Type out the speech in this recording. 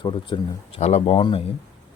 చూడొచ్చు, చాలా బాగున్నాయి.